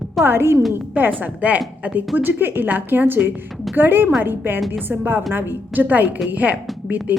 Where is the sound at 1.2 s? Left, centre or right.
Right.